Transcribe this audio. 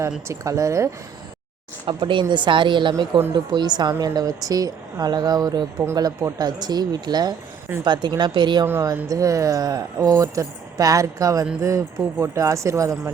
இருந்துச்சு கலரு. அப்படியே இந்த சாரீ எல்லாமே கொண்டு போய் சாமியாண்ட வச்சு அழகாக ஒரு பொங்கலை போட்டாச்சு வீட்டில். பார்த்திங்கன்னா பெரியவங்க வந்து ஒவ்வொருத்தர் பேருக்காக வந்து பூ போட்டு ஆசீர்வாதம்.